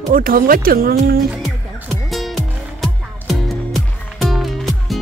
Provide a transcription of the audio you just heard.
Ô, thơm quá chừng luôn.